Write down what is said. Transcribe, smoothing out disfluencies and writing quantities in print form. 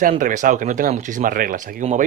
Enrevesado, que no tenga muchísimas reglas. Aquí, como veis,